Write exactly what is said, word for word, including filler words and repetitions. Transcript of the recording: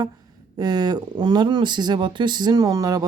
e, onların mı size batıyor, sizin mi onlara batıyor?